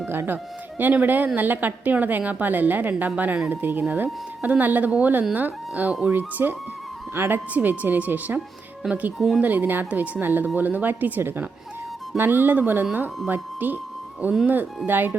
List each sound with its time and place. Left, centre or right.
0.1 s speech: right
9.1 s speech: centre
9.4 s speech: right